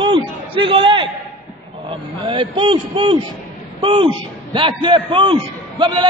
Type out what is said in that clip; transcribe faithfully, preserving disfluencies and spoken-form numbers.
Push, single leg. Oh, man. Push, push, push. That's it, push. Grab the leg.